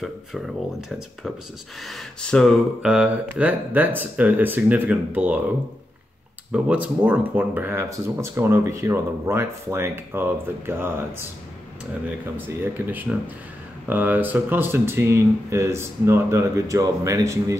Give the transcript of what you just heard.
For all intents and purposes. So that's a significant blow. But what's more important, perhaps, is what's going over here on the right flank of the guards. And there comes the air conditioner. So Constantine has not done a good job managing these.